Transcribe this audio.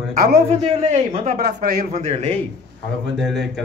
Alô, Vanderlei! Manda um abraço pra ele, Vanderlei. Alô, Vanderlei.